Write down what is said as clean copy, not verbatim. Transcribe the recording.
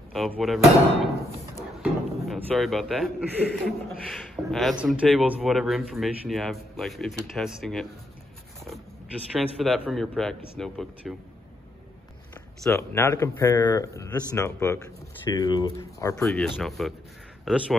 of whatever. Oh, sorry about that. Add some tables of whatever information you have, like if you're testing it. Just transfer that from your practice notebook too. So now to compare this notebook to our previous notebook. This one